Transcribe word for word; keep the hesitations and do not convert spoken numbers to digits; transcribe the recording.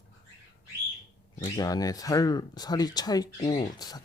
여기 안에 살, 살이 차 있고.